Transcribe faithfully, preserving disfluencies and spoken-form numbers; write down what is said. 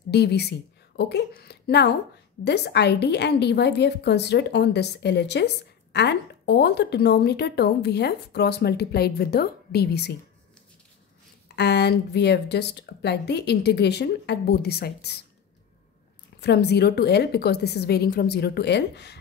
D V C. Okay, now this I D and D Y we have considered on this L H S, and all the denominator term we have cross multiplied with the D V C, and we have just applied the integration at both the sides from zero to L, because this is varying from zero to L.